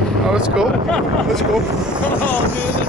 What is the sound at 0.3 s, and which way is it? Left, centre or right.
Speech, right.